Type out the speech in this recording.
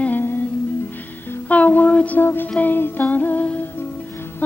Our words of faith on earth.